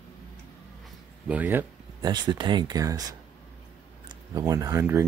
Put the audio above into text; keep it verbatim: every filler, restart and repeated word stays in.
But yep, that's the tank, guys. The one hundred.